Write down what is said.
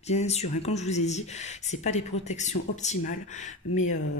Bien sûr, hein, comme je vous ai dit, c'est pas des protections optimales, mais